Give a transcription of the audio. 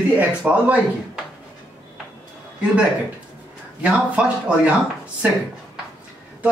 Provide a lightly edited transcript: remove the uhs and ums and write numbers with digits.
थी x power y की, in bracket, यहाँ फर्स्ट और यहाँ सेकंड। तो।